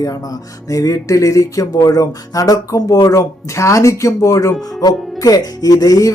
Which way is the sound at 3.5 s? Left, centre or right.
Left.